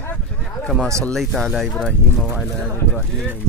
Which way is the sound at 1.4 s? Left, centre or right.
Centre.